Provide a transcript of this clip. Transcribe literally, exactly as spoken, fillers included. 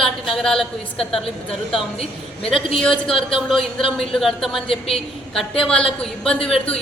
లాంటి నగరాలకు ఇసుక తరలింపు జరుగుతూ ఉంది. మెదక్ నియోజకవర్గంలో ఇందిరమ్మ ఇల్లు కడతామని చెప్పి కట్టే వాళ్లకు ఇబ్బంది పెడుతూ.